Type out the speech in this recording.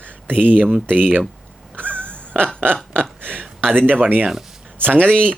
തെയ്യം തെയ്യം അതിന്റെ പണിയാണ് സംഗതി.